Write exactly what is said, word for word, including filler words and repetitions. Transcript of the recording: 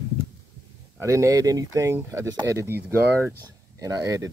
I didn't add anything. I just added these guards and I added